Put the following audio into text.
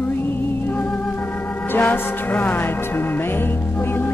Just try to make.